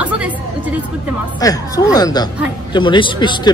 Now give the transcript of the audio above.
あ、そうです。うちで作ってます。え、そうなんだ。はい。でもレシピ知ってる。